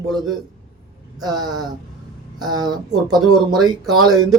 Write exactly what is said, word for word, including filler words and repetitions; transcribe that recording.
பொழுது ஆஹ், ஆஹ், ஒரு பதினோரு முறை காலை.